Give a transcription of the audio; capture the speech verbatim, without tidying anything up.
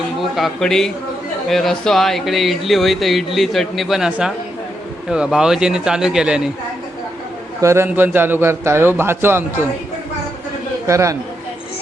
लिंबू, काकडी, हे रसो हा. इकडे इडली होई तर इडली चटणी पण असा. हे बघा, भावाजीने चालू केल्याने करण पण चालू करता. ह्यो भाचो आमचो करण.